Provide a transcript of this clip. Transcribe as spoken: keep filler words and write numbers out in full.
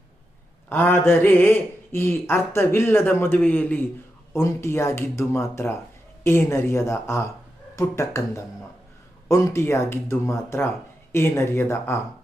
ಆದರೆ ಈ ಅರ್ಥವಿಲ್ಲದ ಮದುವೆಯಲ್ಲಿ ಒಂಟಿಯಾಗಿದ್ದು ಮಾತ್ರ ಏನರಿಯದ ಆ ಪುಟ್ಟ ಕಂದಮ್ಮ, ಒಂಟಿಯಾಗಿದ್ದು ಮಾತ್ರ ಏನರಿಯದ ಆ.